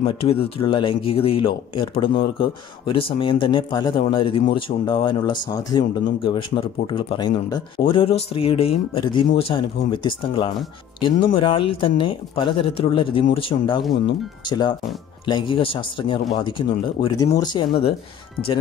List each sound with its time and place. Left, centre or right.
0.0 s speech: left